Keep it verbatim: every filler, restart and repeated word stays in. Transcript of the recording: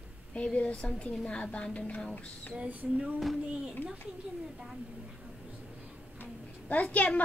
Maybe there's something in that abandoned house. There's normally nothing in the abandoned house. And Let's get my.